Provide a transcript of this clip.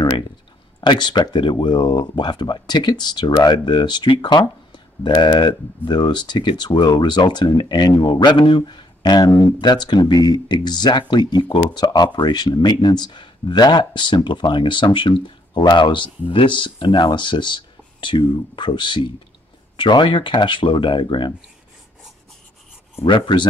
I expect that we'll have to buy tickets to ride the streetcar, that those tickets will result in an annual revenue, and that's going to be exactly equal to operation and maintenance. That simplifying assumption allows this analysis to proceed. Draw your cash flow diagram. Represent